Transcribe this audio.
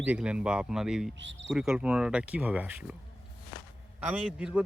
দেখলেন বা আপনার এই পরিকল্পনাটা কিভাবে আসলো? আমি দীর্ঘ।